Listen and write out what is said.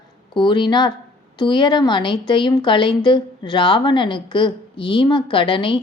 கூறினார், துயரம் அனைத்தையும் களைந்து இராவணனுக்கு ஈமக்கடனை